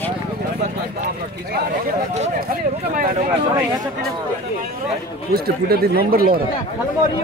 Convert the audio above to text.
Post फुटे थी number लो।